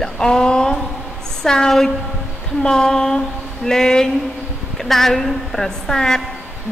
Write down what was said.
ល្អសើចថ្មលេងក្តៅប្រាសាទ។